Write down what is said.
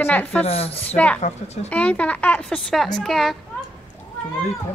Den er alt for svær. Kræfter til. Ja, den er alt for svær, skat. Du må lige.